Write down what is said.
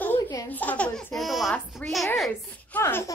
Hooligans have lived here the last 3 years. Huh?